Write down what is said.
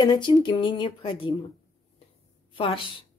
Для начинки мне необходимо фарш.